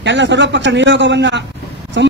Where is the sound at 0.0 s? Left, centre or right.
Right.